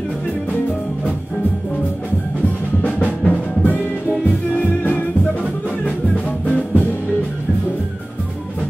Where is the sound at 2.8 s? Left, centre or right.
Left.